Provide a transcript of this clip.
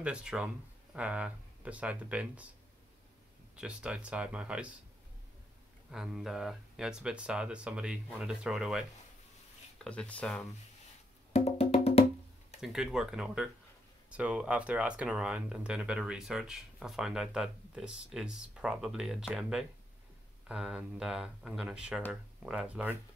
This drum beside the bins just outside my house, and yeah, it's a bit sad that somebody wanted to throw it away because it's in good working order. So after asking around and doing a bit of research, I found out that this is probably a djembe, and I'm gonna share what I've learned.